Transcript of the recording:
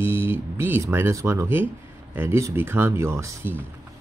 B is minus 1, okay? And this will become your C.